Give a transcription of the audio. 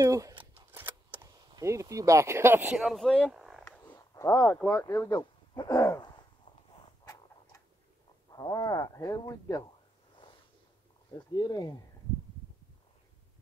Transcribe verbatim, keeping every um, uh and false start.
You need a few backups, you know what I'm saying? All right, Clark, here we go. All right, here we go. Let's get in.